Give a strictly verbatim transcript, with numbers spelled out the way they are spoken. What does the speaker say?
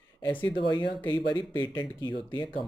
ऐसी दवाइयाँ कई बारी पेटेंट की होती हैं।